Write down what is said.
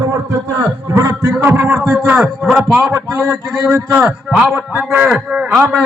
പ്രവർത്തിച്ച്, ഇവിടെ തിന്മ പ്രവർത്തിച്ച്, ഇവിടെ പാപത്തിലേക്ക് ജീവിച്ച്, പാപത്തിന്റെ ആമേ.